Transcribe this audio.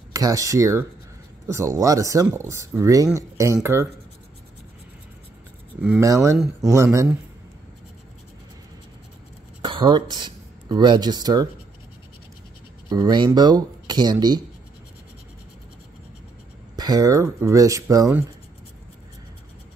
Cashier. There's a lot of symbols. Ring, anchor, melon, lemon, cart register, rainbow candy, pear wishbone,